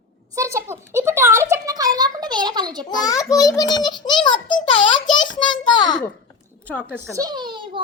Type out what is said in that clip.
సరే చెప్పు. ఇప్పుడు డాలీ చెప్పిన కలర్ కాకుండా వేరే కలర్ చెప్పు. నాకు ఇప్పుడు నేను మొత్తం తయారు చేసినాక. ఇదిగో చాక్లెట్ కలర్.